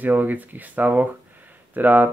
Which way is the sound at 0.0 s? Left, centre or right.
Right.